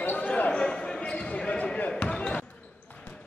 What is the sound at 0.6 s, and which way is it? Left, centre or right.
Basketball bounce, centre.